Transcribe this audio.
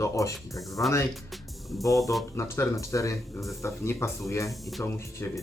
Do ośki tak zwanej, bo na 4x4 ten zestaw nie pasuje i to musicie wiedzieć.